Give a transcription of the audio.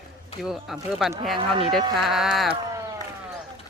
อยู่อำเภอบ้านแพงเฮานี่เด้อค่ะ